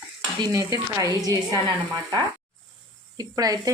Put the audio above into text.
దీన్ని అయితే ఫ్రై చేశాను అనమాట. ఇప్పుడైతే.